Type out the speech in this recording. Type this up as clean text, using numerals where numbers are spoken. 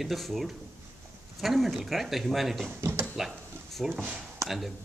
The food, fundamental, correct? The humanity, like food, and they